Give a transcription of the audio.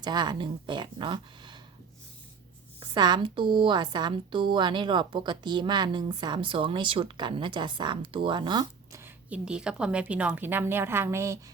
จ้า18เนาะ สามตัวสามตัวในรอบปกติมา132ในชุดกันนะจ๊ะสามตัวเนาะ ยินดีกับพ่อแม่พี่น้องที่นำแนวทางใน